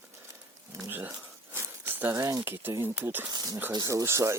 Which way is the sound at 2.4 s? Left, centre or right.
Right.